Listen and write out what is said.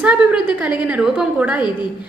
వంశాభివృద్ధి కలిగిన రూపం కూడా ఇది.